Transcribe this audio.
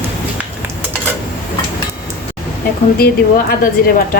এখন দিয়ে দিব আদা জিরে বাটা।